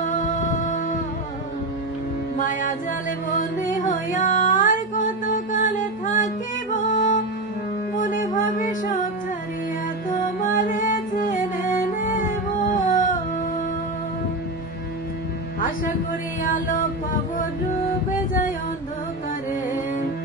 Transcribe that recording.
মায়া জালে বন্দি হইয়া আর কতকাল থাকিব, মনে ভাবি সব ছাড়িয়া তোমারে জেনে নেব। আশা করি আলো পাবো, ডুবে যায় অন্ধকারে।